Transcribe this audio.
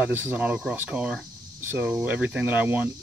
This is an autocross car, so everything that I want